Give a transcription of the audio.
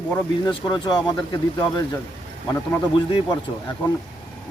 বড় বিজনেস করেছো, আমাদেরকে দিতে হবে, মানে তোমরা তো বুঝতেই পারছো এখন।